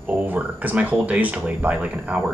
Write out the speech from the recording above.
over because my whole day's delayed by like an hour.